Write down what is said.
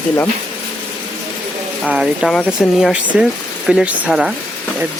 দিলাম। আর এটা আমার কাছে নিয়ে আসছে প্লেট ছাড়া। এর।